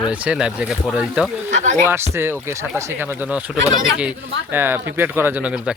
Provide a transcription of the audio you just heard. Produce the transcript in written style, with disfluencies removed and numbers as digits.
রয়েছে, life jacket পরে দিত। ও আসছে ওকে সাঁতার শেখানোর জন্য, ছোটোবেলা থেকেই প্রিপেয়ার করার জন্য কিন্তু।